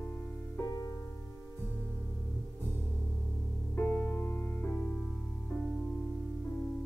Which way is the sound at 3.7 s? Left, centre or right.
Left.